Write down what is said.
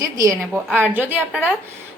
দিয়ে নেব। আর যদি আপনারা